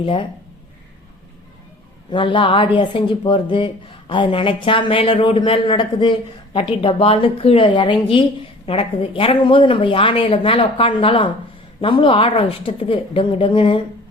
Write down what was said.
நல்லா ஆடி அசைஞ்சு போகிறது. அதை நினச்சா மேலே ரோடு மேலே நடக்குது, இல்லாட்டி டபால்னு கீழே இறங்கி நடக்குது. இறங்கும் போது நம்ம யானையில் மேலே உட்காந்துருந்தாலும் நம்மளும் ஆடுறோம் இஷ்டத்துக்கு டொங்கு டொங்குன்னு.